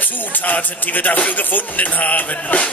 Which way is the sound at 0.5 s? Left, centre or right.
Left.